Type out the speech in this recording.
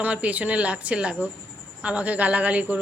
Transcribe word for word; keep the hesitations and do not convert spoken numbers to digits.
আমার পেছনে লাগছে লাগুক, আমাকে গালাগালি করুক।